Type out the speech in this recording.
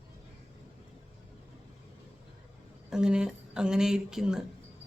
അങ്ങനെ അങ്ങനെ ഇരിക്കുന്നു.